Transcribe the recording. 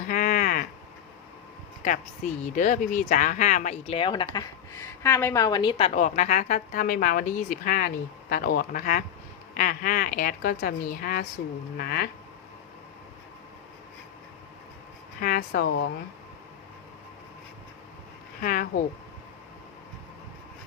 5กับ4เด้อพี่ๆจ๋า5มาอีกแล้วนะคะ5ไม่มาวันนี้ตัดออกนะคะ ถ้าไม่มาวันที่25นี่ตัดออกนะคะ อ่ะ5แอดก็จะมี50นะ52 56